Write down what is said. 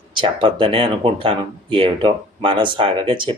చెప్పొద్దనే అనుకుంటాను. ఏమిటో మనసాగగా.